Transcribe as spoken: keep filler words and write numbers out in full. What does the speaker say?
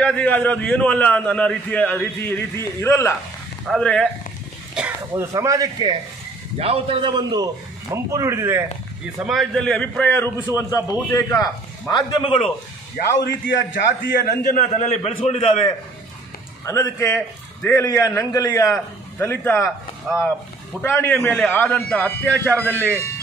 ಜಾತಿಗಾದರೆ ಅದು ಏನೂ ಅಲ್ಲ ಅನ್ನೋ ರೀತಿಯ ರೀತಿ ರೀತಿ ಇರೋಲ್ಲ. ಆದರೆ ಒಂದು ಸಮಾಜಕ್ಕೆ ಯಾವ ಥರದ ಒಂದು ಮಂಪರು ಹಿಡಿದಿದೆ, ಈ ಸಮಾಜದಲ್ಲಿ ಅಭಿಪ್ರಾಯ ರೂಪಿಸುವಂಥ ಬಹುತೇಕ ಮಾಧ್ಯಮಗಳು ಯಾವ ರೀತಿಯ ಜಾತಿಯ ನಂಜನ್ನು ತಲೆಯಲ್ಲಿ ಬೆಳೆಸ್ಕೊಂಡಿದ್ದಾವೆ ಅನ್ನೋದಕ್ಕೆ ದೆಹಲಿಯ ನಂಗಲಿಯ ದಲಿತ ಪುಟಾಣಿಯ ಮೇಲೆ ಆದಂಥ ಅತ್ಯಾಚಾರದಲ್ಲಿ.